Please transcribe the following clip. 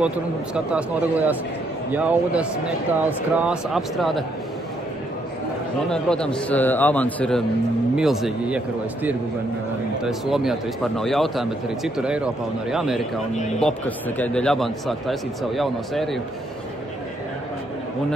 Tur skatās, noregulējās jaudas, metāls, krāsa, apstrāde. Un, protams, Avants ir milzīgi iekarojis tirgu, gan te Somijā, te vispār nav jautājumu, bet arī citur Eiropā un arī Amerikā. Un Bobcats tikai dēļ Avanta sāk taisīt savu jauno sēriju. Un